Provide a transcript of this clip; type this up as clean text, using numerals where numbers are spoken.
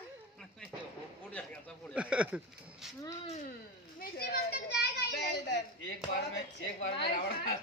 वो फूट जाएगा, सब फूट जाएगा। मिर्ची बम तक जाएगा ही नहीं। एक बार में रावण।